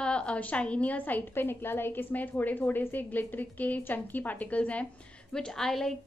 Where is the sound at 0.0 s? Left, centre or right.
Left.